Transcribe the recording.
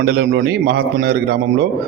మండలంలోని మహాత్మానగర్ గ్రామంలో.